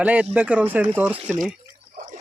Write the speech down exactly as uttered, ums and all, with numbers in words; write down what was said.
ಬಲೆ ಎತ್ಬೇಕಾದ್ರೆ ಒಂದ್ಸರಿ ತೋರಿಸ್ತೀನಿ.